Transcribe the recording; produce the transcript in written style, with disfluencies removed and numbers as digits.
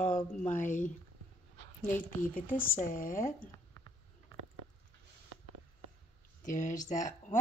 Of my nativity set. There's that.